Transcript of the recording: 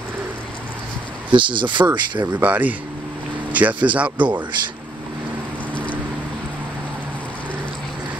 This is a first, everybody. Jeff is outdoors.